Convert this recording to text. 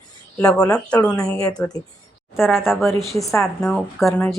लगोलग तळूनही घेत होती. तर आता बरीचशी साधनं उपकरणं.